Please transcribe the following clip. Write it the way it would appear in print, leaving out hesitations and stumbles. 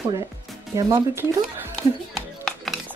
これ山吹色。